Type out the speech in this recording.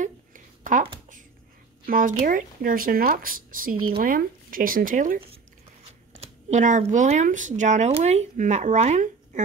Cox, Myles Garrett, Dawson Knox, CeeDee Lamb, Jason Taylor, Leonard Williams, John Elway, Matt Ryan,